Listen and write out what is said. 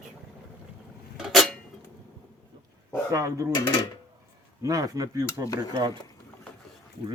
Так, друзі, наш напівфабрикат.